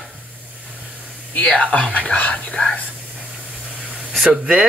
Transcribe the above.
Yeah, oh my God, you guys. So this